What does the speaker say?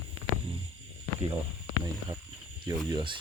เกี่ยว นี่ครับ เกี่ยวเหยื่อ